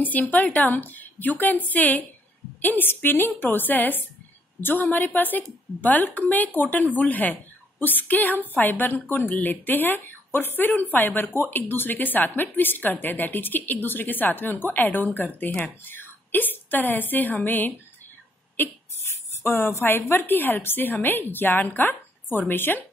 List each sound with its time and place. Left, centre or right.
0.3 s a woman's voice: left
19.4 s a woman's voice: left